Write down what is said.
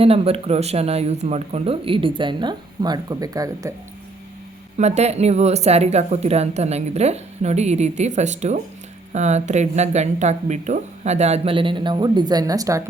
Number ಕ್ರೋಶನ use ಮಾಡಿಕೊಂಡು ಈ ಡಿಸೈನ್ನ ಮಾಡ್ಕೋಬೇಕಾಗುತ್ತೆ. ಮತ್ತು ನೀವು ಸ್ಯಾರಿಗೆ ಹಾಕೋತೀರಾ ಅಂತ ಅನ್ನಂಗಿದ್ರೆ ನೋಡಿ, ಈ ರೀತಿ ಫಸ್ಟು ಥ್ರೆಡ್ನ ಗಂಟು ಹಾಕ್ಬಿಟ್ಟು ಅದಾದಮೇಲೆ ನಾವು ಡಿಸೈನ್ನ ಸ್ಟಾರ್ಟ್.